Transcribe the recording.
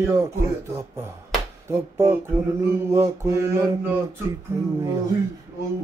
Koe tapa, tapa konunua koe ana tipua.